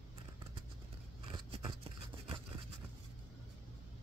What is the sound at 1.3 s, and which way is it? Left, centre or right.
Scissors, centre.